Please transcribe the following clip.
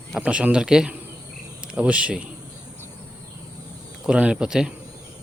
আপনার সন্তানকে অবশ্যই কোরআনের পথে।